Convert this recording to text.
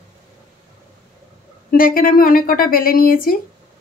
দেখেন আমি অনেক কটা বেলে নিয়েছি।